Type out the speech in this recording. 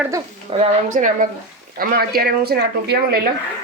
દો. હવે આમાં છે ને આમાં અત્યારે હું છે ને આ ટોપિયામાં લઈ લઉં.